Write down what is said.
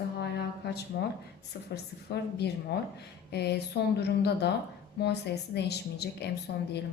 Hala kaç mol? 0,01 mol. Son durumda da mol sayısı değişmeyecek. M son diyelim.